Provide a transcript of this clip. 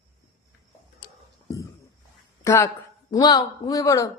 থাক, ঘুমাও, ঘুমিয়ে পড়ো।